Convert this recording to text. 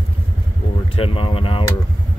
Over 10 mile an hour.